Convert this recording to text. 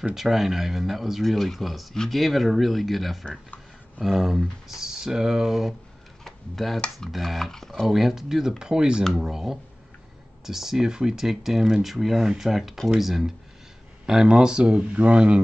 For trying, Ivyn. That was really close. You gave it a really good effort. So that's that. Oh, we have to do the poison roll to see if we take damage. We are, in fact, poisoned. I'm also growing.